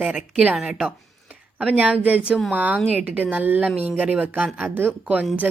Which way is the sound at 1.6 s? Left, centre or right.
Right.